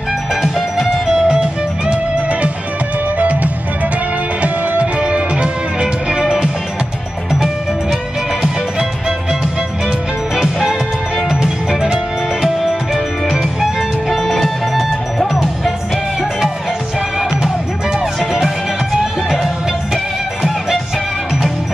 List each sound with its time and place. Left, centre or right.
0.3 s music: centre
1.2 s music: right
3.2 s music: right
6.2 s music: centre
10.4 s music: centre
11.8 s music: centre
19.3 s music: centre